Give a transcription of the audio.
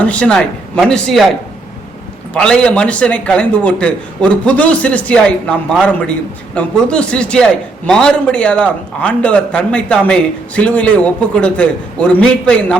மனுஷனாய் மனுஷியாய் பழைய மனுஷனை களைந்து போட்டு ஒரு புது சிருஷ்டியாய் நாம் மாற முடியும். நம் புது சிருஷ்டியாய் மாறும்படியாதான் ஆண்டவர் தன்மை தாமே சிலுவையிலே ஒப்பு கொடுத்து ஒரு மீட்பை.